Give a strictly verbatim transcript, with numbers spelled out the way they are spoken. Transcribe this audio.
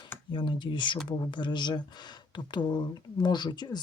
Я надіюсь, що Бог береже. Тобто можуть.